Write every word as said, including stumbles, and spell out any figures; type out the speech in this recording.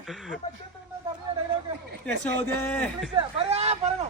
യശോദേ. പറയാ, പറയണോ?